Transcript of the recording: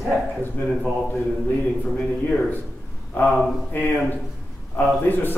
Tech has been involved in and leading for many years. And these are